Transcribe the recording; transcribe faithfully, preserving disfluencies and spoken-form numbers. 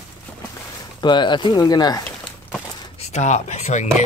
But I think I'm gonna stop so I can get